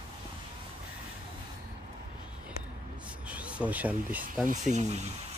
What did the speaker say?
Social distancing.